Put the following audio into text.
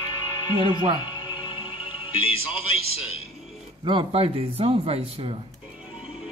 Vous allez voir. Les envahisseurs. Là, on parle des envahisseurs.